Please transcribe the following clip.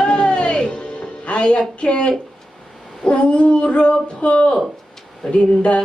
하얗게 울어버린다.